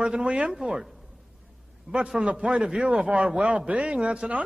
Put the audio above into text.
Than we import. But from the point of view of our well-being, that's an